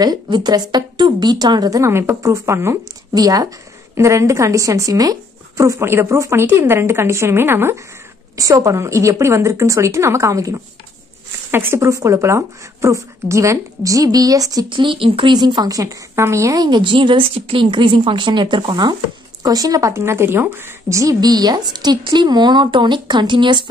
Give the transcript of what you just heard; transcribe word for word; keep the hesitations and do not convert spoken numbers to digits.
With respect to பீட்டான்றதை நம்ம இப்போ proof பண்ணணும். We have இந்த ரெண்டு கண்டிஷன்ஸுமே ப்ரூஃப் பண்ண இதை ப்ரூஃப் பண்ணிட்டு இந்த ரெண்டு கண்டிஷனுமே நம்ம ஷோ பண்ணணும். இது எப்படி வந்திருக்குன்னு சொல்லிட்டு நம்ம காமிக்கணும். நெக்ஸ்ட் ப்ரூஃப் குள்ள போலாம். Proof: given g be a strictly increasing function. நம்ம ஏன் இங்க ஜின்றது strictly increasing function எடுத்திருக்கோம்னா, கொஸ்டின்ல பாத்தீங்கன்னா தெரியும், g be a strictly monotonic continuous.